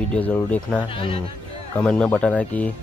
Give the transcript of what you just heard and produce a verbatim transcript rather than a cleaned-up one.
Video ज़रूर देखना and comment में बताना कि।